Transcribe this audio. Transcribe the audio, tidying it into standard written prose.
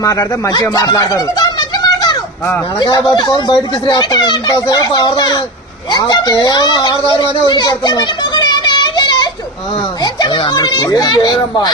మాట్లాడితే మంచిగా మాట్లాడతారు. మెడకాయ పట్టుకొని బయటికి శ్రేస్తాం. ఇంతసేపు ఆడదాని కేవలం ఆడదాని అనే వదిలిపెడుతున్నాం. ఏం చేయరమ్మా.